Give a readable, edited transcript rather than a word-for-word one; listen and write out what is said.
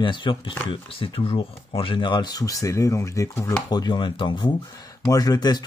Bien sûr, puisque c'est toujours en général sous scellé, donc je découvre le produit en même temps que vous. Moi, je le teste.